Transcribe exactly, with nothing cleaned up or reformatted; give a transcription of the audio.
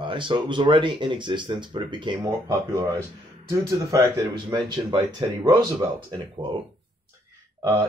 So it was already in existence, but it became more popularized due to the fact that it was mentioned by Teddy Roosevelt in a quote. Uh,